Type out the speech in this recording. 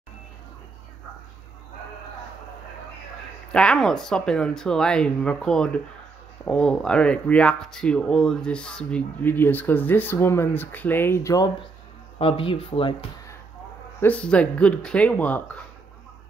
I'm not stopping until I record all, I react to all of these videos, because this woman's clay jobs are beautiful. Like, this is like good clay work.